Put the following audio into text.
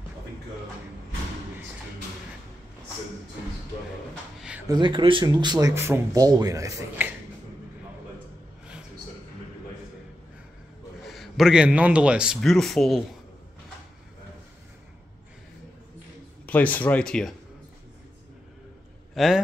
The decoration looks like from Ballwin, I think. But again, nonetheless, beautiful place right here.